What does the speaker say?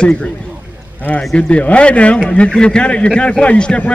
Secret. All right, good deal. All right, now you're kind of quiet. You step right.